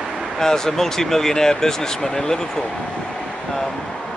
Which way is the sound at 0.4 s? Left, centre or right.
Centre.